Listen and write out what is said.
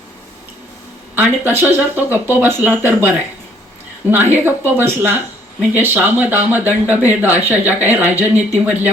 आणि तसं जर तो गप्प बसला तर बरं आहे, नाही गप्प बसला म्हणजे साम दाम दंड भेद अशा ज्या काही राजनीतीमधल्या.